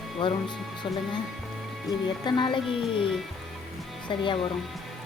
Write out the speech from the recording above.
வரும்னு சொல்லுங்கள். இது எத்தனை நாளைக்கு சரியாக வரும்?